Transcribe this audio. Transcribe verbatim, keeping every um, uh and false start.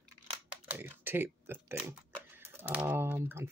They taped the thing. Um,